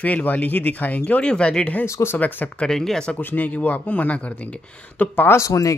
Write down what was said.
Fail वाली ही दिखाएंगे और ये वैलिड है, इसको सब एक्सेप्ट करेंगे, ऐसा कुछ नहीं है कि वो आपको मना कर देंगे। तो पास होने।